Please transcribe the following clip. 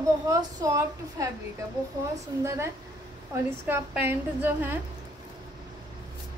बहुत soft fabric है, बहुत सुंदर है। और इसका पैंट जो है।